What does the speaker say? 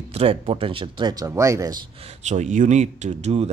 Threat, potential threats or virus. So you need to do.